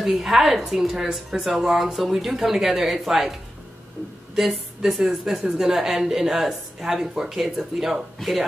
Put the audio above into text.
We haven't seen each other for so long, so when we do come together, it's like this is gonna end in us having 4 kids if we don't get it.